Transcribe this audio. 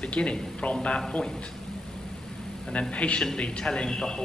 Beginning from that point, and then patiently telling the whole.